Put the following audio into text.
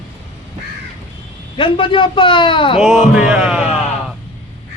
Ganpati Bappa Morya.